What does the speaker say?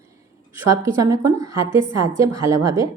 সব কিছু আমি এখন হাতের সাহায্যে ভালোভাবে।